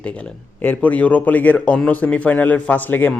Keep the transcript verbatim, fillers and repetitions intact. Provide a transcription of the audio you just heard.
গেলেন। এরপর ইউরোপা লিগের অন্য সেমিফাইনালের ফার্স্ট লেগে।